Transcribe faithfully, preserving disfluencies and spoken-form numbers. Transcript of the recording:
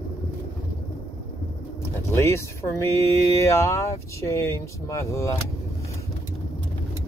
At least for me, I've changed my life.